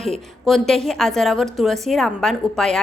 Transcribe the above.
आहे. कोणत्याही आजारावर तुळस ही रामबाण उपाय.